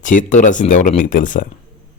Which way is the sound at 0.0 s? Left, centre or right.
Left.